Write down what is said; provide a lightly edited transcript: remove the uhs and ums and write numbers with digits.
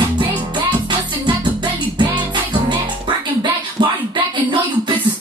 Big bags, bustin' at the belly band, take a man, Birkin back, party back, and all you bitches.